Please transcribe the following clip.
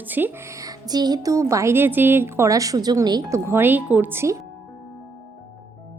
যেহেতু বাইরে যে করার সুযোগ নেই, তো ঘরেই করছি।